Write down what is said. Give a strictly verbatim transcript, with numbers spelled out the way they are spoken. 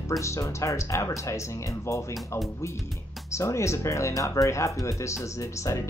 Bridgestone Tires advertising involving a Wii. Sony is apparently not very happy with this, as they decided